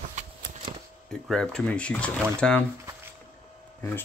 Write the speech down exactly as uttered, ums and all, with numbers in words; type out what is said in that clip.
It grabbed too many sheets at one time, and it's